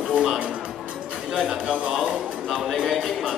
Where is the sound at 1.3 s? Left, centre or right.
Centre.